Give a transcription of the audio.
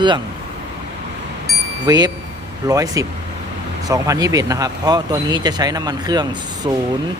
รื่องเวฟ110 2021 นะครับ เพราะตัวนี้จะใช้น้ำมันเครื่อง